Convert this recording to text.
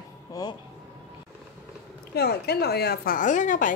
Rồi cái nồi phở á các bạn.